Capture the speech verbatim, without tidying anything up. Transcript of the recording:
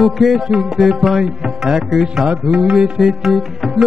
মুখে শুনতে পাই এক সাধু এসেছে।